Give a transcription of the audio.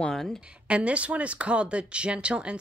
One, and this one is called the Gentle and